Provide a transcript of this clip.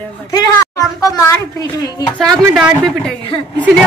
फिर हमको मार पीटेगी, साथ में डांट भी पिटेगी, इसीलिए।